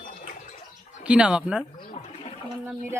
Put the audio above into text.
কি নাম আপনার? আমার নাম মীরা।